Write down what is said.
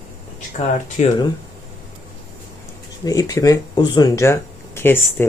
Çıkartıyorum. Şimdi ipimi uzunca kestim.